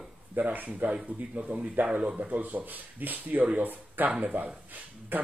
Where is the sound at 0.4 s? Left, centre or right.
Right.